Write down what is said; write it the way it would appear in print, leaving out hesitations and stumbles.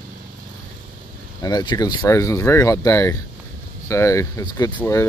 And that chicken's frozen. It's a very hot day, so it's good for it.